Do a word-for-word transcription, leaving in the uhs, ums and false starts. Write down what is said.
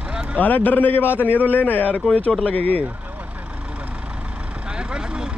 अरे डरने की बात नहीं है, तो लेना यार, कोई चोट लगेगी।